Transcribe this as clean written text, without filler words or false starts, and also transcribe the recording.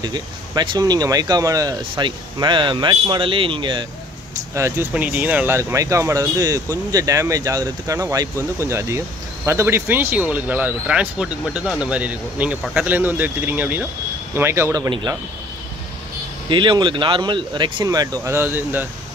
இருக்குது. மேக்ஸிமம் நீங்கள் மைக்கா model, sorry, mat மாடலே நீங்கள் சூஸ் பண்ணிக்கிட்டீங்கன்னா நல்லாயிருக்கும். மைக்கா மாடல் வந்து கொஞ்சம் டேமேஜ் ஆகிறதுக்கான வாய்ப்பு வந்து கொஞ்சம் அதிகம். மற்றபடி ஃபினிஷிங் உங்களுக்கு நல்லாயிருக்கும். டிரான்ஸ்போர்ட்டுக்கு மட்டும்தான் அந்த மாதிரி இருக்கும். நீங்கள் பக்கத்துலேருந்து வந்து எடுத்துக்கிறீங்க அப்படின்னா நீங்கள் மைக்கா கூட பண்ணிக்கலாம். இதுலேயே உங்களுக்கு நார்மல் ரெக்ஸின் மேட்டும், அதாவது இந்த